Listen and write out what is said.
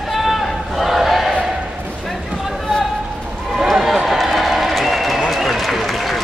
My friends.